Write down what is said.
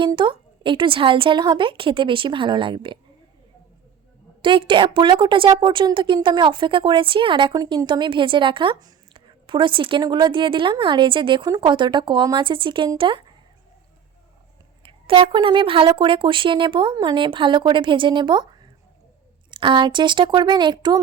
কিন্তু একটু ঝাল ঝাল হবে, খেতে বেশি ভালো লাগবে। তো একটু পোলাকোটা যাওয়া পর্যন্ত কিন্তু আমি অপেক্ষা করেছি। আর এখন কিন্তু আমি ভেজে রাখা পুরো চিকেনগুলো দিয়ে দিলাম। আর এই যে দেখুন কতটা কম আছে চিকেনটা। তো এখন আমি ভালো করে কষিয়ে নেব, মানে ভালো করে ভেজে নেব। আর চেষ্টা করবেন একটু।